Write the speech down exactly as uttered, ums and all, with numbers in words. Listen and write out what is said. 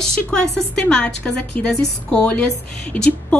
Com essas temáticas aqui das escolhas e de